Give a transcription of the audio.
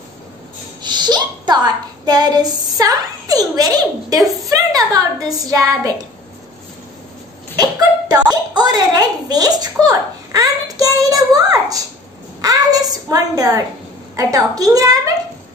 She thought there is something very different about this rabbit. It could talk, it wore a red waistcoat and it carried a watch. Alice wondered, a talking rabbit?